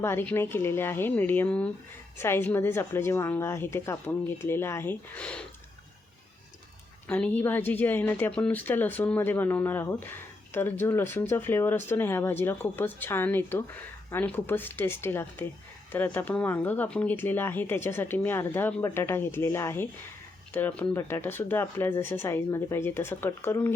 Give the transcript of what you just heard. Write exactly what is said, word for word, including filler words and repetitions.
बारीक नाही केलेले आहे, मीडियम साईजमध्येच आपलं जे वांगं आहे ते कापून घेतलेलं आहे. आणि ही भाजी जी आहे ना ती आपण नुसत्या लसूणमध्ये बनवणार आहोत. तर जो लसूणचा फ्लेवर असतो ना ह्या भाजीला खूपच छान येतो आणि खूपच टेस्टी लागते. तर आता आपण वांगं कापून घेतलेलं आहे, त्याच्यासाठी मी अर्धा बटाटा घेतलेला आहे. तर आपण बटाटासुद्धा आपल्या जसं साईजमध्ये पाहिजे तसं कट करून.